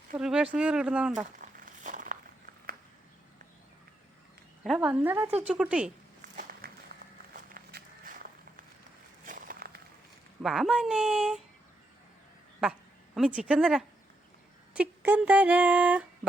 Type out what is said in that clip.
Reverse gear ഇടുന്നതുണ്ടോ? എടാ വന്നടാ ചേച്ചിക്കുട്ടി, വാ മോനെ, വാ. അമ്മി ചിക്കൻ തരാ, ചിക്കൻ തരാ.